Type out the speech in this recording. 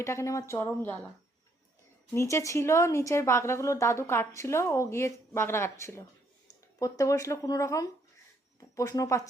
এটাকে নিয়ে আমার চরম জ্বালা। নিচে ছিল, নিচের বাগড়াগুলো দাদু কাটছিল, ও গিয়ে বাগড়া কাটছিল। পড়তে বসলো কোনো রকম, প্রশ্ন পাচ্ছে।